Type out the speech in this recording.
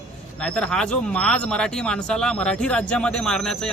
नाहीतर हा जो माज मराठी माणसाला मराठी राज्यामध्ये मारण्याचा.